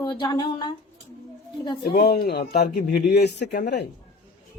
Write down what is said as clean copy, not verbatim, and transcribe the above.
জানেও না, ঠিক আছে। এবং তার কি ভিডিও এসছে ক্যামেরায়?